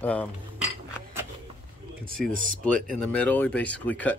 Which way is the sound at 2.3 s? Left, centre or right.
Right.